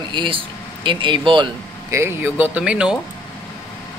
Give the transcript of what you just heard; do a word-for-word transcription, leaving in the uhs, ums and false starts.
Is enable. Okay, you go to menu.